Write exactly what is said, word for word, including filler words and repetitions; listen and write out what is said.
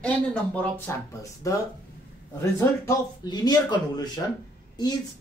N number of samples. The result of linear convolution is.